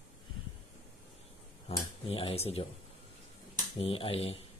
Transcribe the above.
Ha, ni air sejuk. Ni air.